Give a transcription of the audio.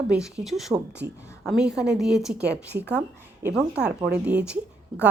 বেশ কিছু সবজি। আমি এখানে দিয়েছি ক্যাপসিকাম এবং তারপরে দিয়েছি।